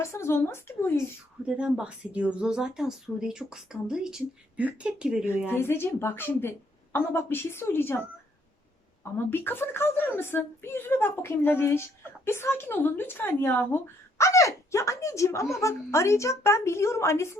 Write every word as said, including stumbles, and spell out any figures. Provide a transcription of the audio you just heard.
Ararsanız olmaz ki bu iş. Sude'den bahsediyoruz. O zaten Sude'yi çok kıskandığı için büyük tepki veriyor yani. Teyzeciğim bak şimdi. Ama bak bir şey söyleyeceğim. Ama bir kafanı kaldırır mısın? Bir yüzüme bak bakayım Laliş. Bir sakin olun lütfen yahu. Anne ya anneciğim ama bak arayacak, ben biliyorum annesini.